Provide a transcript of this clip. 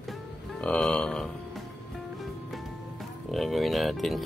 Gagawin natin.